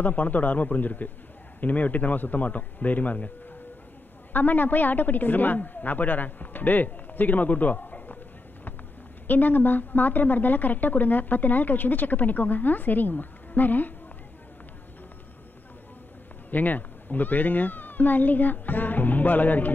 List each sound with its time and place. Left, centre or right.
0.0 s a woman's voice: left
4.3 s a woman's voice: left
9.3 s a woman's voice: left
16.4 s a woman's voice: left